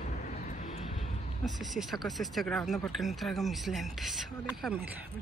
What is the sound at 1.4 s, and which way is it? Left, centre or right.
A man's voice, centre.